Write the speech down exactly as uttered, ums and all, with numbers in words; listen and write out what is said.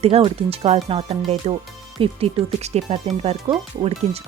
పూర్తిగా ఉడికించుకోవాల్సిన అవసరం లేదు. Fifty to sixty percent వరకు ఉడికించుకో.